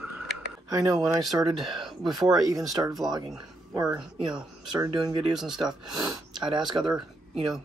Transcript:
I know when I started, before I even started vlogging or, you know, started doing videos and stuff, I'd ask other, you know,